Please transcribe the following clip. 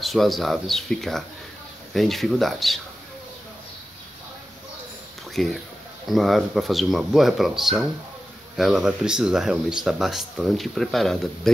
Suas aves ficar em dificuldade. Porque uma ave, para fazer uma boa reprodução, ela vai precisar realmente estar bastante preparada, bem.